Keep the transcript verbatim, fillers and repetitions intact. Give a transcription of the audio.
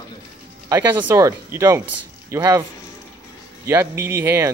Ike has a sword. You don't. You have... You have meaty hands.